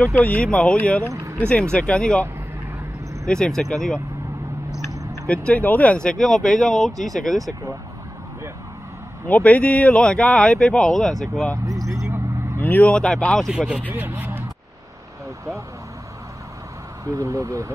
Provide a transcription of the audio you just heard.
捉咗魚咪好嘢咯。你食唔食㗎呢個？你食唔食㗎呢個？佢即好多人食啫，我俾咗我屋子食，佢都食㗎喎。我俾啲老人家喺碑坡好多人食㗎喎。你要唔要我大把，我食過仲。 Like that one. Feels a little bit.